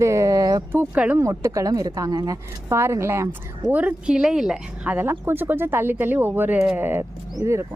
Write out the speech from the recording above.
பூக்களும் மொட்டுக்களும் இருக்காங்கங்க. பாருங்களேன், ஒரு கிளையில் அதெல்லாம் கொஞ்சம் கொஞ்சம் தள்ளி தள்ளி ஒவ்வொரு இது இருக்கும்.